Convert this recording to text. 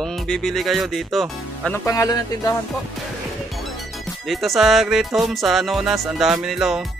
Kung bibili kayo dito. Anong pangalan ng tindahan po? Dito sa Great Home sa Anonas, ang dami nila oh.